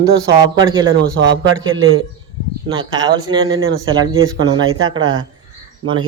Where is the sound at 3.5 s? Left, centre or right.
Right.